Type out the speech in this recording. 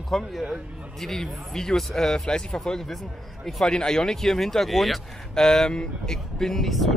Kommen, die die Videos fleißig verfolgen, wissen, ich fahre den Ioniq hier im Hintergrund. Ja. Ich bin nicht so